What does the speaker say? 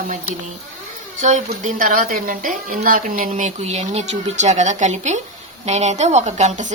మగ్గిని. So ఇప్పుడు దీని తర్వాత ఏంటంటే ఇందాక నేను మీకు ఇవన్నీ చూపించా కదా కలిపి, నేనైతే ఒక గంట.